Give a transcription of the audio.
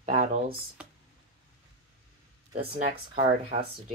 Battles. This next card has to do